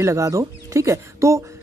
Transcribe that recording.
लगा दो, ठीक है। तो